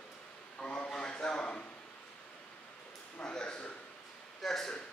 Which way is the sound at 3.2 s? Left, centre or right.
Centre.